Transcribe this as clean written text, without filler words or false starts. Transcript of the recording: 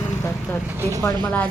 म्हणतात, तर ते फळ मला आज.